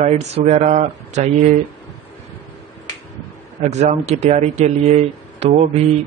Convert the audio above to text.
Guides वगैरह चाहिए exam की तैयारी के लिए तो वो भी।